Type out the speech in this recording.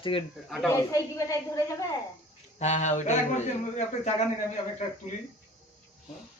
সেই ডিবেটাই ধরে যাবে। হ্যাঁ হ্যাঁ, ওইটাই। একটা চাকা নিয়ে আমি একটা তুলি।